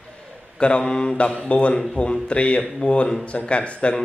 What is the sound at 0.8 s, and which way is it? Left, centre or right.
Speech, centre.